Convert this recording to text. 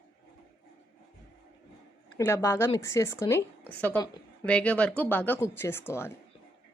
ఇలా బాగా మిక్స్ చేసుకొని సగం వేగే వరకు బాగా కుక్ చేసుకోవాలి.